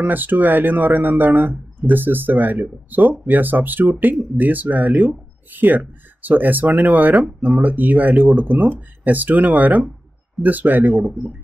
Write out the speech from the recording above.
S2 value എന്ന് പറയുന്നത് എന്താണ്? This is the value. So we are substituting this value here. So S1-ന് പകരം നമ്മൾ ഈ വാല്യൂ കൊടുക്കുന്നു, S2-ന് പകരം this value കൊടുക്കുന്നു.